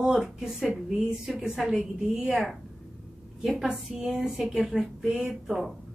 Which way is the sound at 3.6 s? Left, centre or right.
Centre.